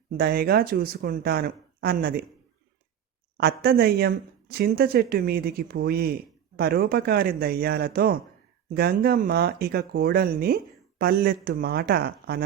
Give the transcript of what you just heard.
దయగా చూసుకుంటాను అన్నది. అత్త దయ్యం చింత చెట్టు మీదికి పోయి పరోపకారి దయ్యాలతో, గంగమ్మ ఇక కోడల్ని పల్లెత్తు మాట.